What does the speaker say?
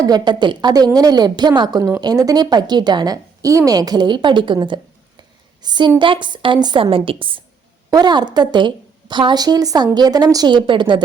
ഘട്ടത്തിൽ അതെങ്ങനെ ലഭ്യമാക്കുന്നു എന്നതിനെ പറ്റിയിട്ടാണ് ഈ മേഖലയിൽ പഠിക്കുന്നത്. Syntax and semantics. ഒരർത്ഥത്തെ ഭാഷയിൽ സങ്കേതനം ചെയ്യപ്പെടുന്നത്.